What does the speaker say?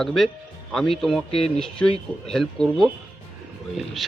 লাগবে, আমি তোমাকে নিশ্চয়ই হেল্প করব। ওই।